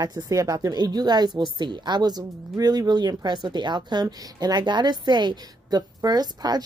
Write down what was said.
To say about them, and you guys will see. I was really, really impressed with the outcome, and I gotta say, the first project.